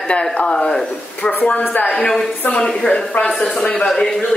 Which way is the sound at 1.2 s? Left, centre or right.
Left.